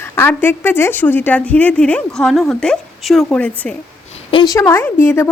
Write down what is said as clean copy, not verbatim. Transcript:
আর দেখবে যে সুজিটা ধীরে ধীরে ঘন হতে শুরু করেছে। এই সময় দিয়ে দেবো।